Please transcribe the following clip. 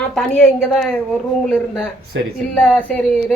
நான் தனியாக இங்கே தான் ஒரு ரூமில் இருந்தேன். சரி. இல்லை சரி.